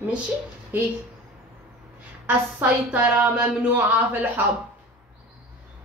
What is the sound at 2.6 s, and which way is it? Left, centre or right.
A woman's voice, right.